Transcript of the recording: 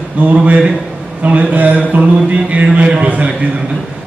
100 പേര് നമ്മൾ 97 പേരെ സെലക്ട് ചെയ്തിട്ടുണ്ട്.